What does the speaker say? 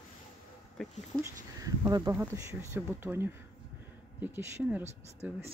Такий кущ, але багато ще ось бутонів, які ще не розпустилися.